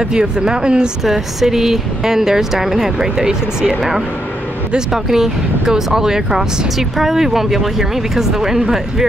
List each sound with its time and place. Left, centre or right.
0.0 s speech: centre
1.0 s speech: centre